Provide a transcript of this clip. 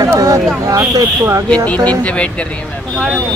आते तो आगे 3 दिन से वेट कर रही है मैम।